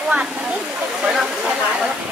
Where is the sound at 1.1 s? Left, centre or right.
Centre.